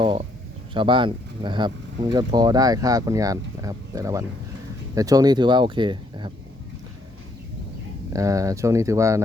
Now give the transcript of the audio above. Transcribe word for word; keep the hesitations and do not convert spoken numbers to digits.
ชาวบ้านนะครับ มันก็พอได้ค่าคนงานนะครับ แต่ละวัน แต่ช่วงนี้ถือว่าโอเคนะครับ อ่าช่วงนี้ถือว่า